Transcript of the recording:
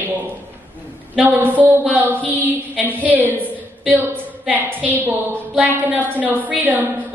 Knowing full well he and his built that table, black enough to know freedom.